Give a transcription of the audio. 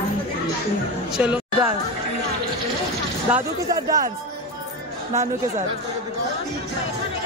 चलो डांस, दादू के साथ डांस, नानू के साथ।